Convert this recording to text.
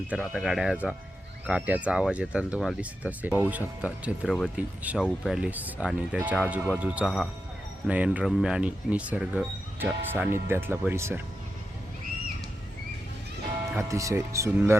तर आता गाड्याचा काट्याचा आवाज येताना तुम्हाला दिसत असेल. पाहू शकता छत्रपती शाहू पॅलेस आणि त्याच्या आजूबाजूचा हा नयनरम्य आणि निसर्गाच्या सानिध्यातला परिसर अतिशय सुंदर.